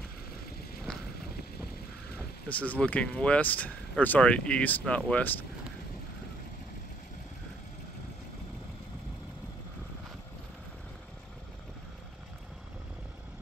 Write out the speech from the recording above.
This is looking west, or sorry, east, not west.